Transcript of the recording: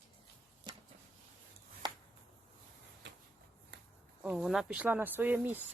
О, вона пішла на своє місце.